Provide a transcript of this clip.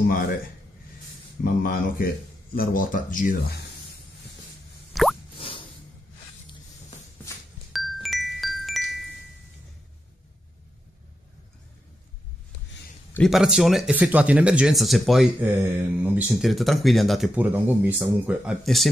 Consumare man mano che la ruota gira. Riparazione effettuata in emergenza. Se poi non vi sentirete tranquilli andate pure da un gommista, comunque è sempre.